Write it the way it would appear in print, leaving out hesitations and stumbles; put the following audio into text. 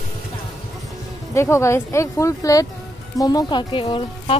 देखो गाइस, एक full plate momo खा के और हाफ।